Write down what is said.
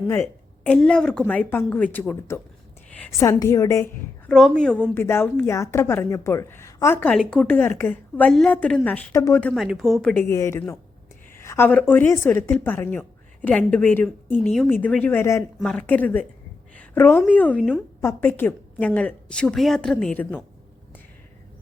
ഞങ്ങൾ എല്ലാവർക്കുമായി പങ്കുവെച്ചു കൊടുത്തു. സന്ധ്യയോടെ റോമിയോവും പിതാവും യാത്ര പറഞ്ഞപ്പോൾ ആ കളിക്കൂട്ടുകാർക്ക് വല്ലാത്തൊരു നഷ്ടബോധം അനുഭവപ്പെടുകയായിരുന്നു. അവർ ഒരേ സ്വരത്തിൽ പറഞ്ഞു, രണ്ടുപേരും ഇനിയും ഇതുവഴി വരാൻ മറക്കരുത്. റോമിയോവിനും പപ്പയ്ക്കും ഞങ്ങൾ ശുഭയാത്ര നേരുന്നു.